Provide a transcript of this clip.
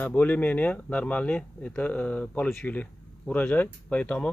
Более-менее нормальный это получили урожай, поэтому.